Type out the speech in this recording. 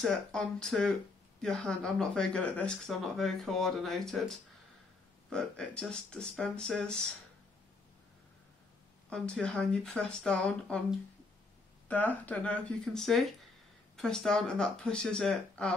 It onto your hand. I'm not very good at this because I'm not very coordinated, but it just dispenses onto your hand. You press down on there, don't know if you can see, press down and that pushes it out.